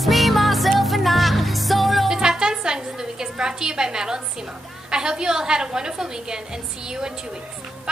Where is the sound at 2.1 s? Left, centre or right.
Right.